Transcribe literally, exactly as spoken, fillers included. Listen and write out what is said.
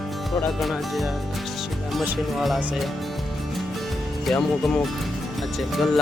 થોડા ઘણા જે સિલાઈ મશીનવાળા છે કે અમુક અમુક આ જે ગલ્લા.